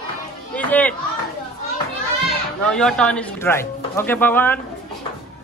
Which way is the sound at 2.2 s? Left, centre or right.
Centre.